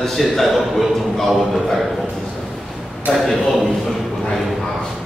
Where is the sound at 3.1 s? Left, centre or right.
Centre.